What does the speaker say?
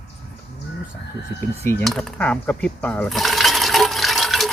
สาธุ สาธุ สิเป็นสีหยังครับ ห้ามกระพริบตาแล้วครับ